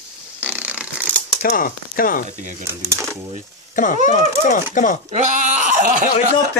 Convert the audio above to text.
Come on, come on. I think I'm gonna lose, boy. Come on, come on, come on, come on. No, it's not.